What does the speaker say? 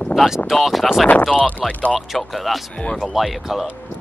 That's dark. That's like a dark, like dark chocolate. That's more of a lighter colour.